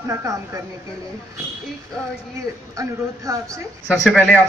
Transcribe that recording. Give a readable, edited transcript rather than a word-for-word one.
अपना काम करने के लिए। एक ये अनुरोध था आपसे। सबसे पहले आप।